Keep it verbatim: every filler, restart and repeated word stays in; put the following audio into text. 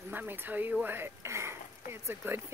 And let me tell you what, it's a good